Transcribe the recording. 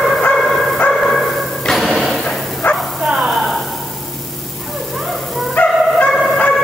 Awesome. That was awesome.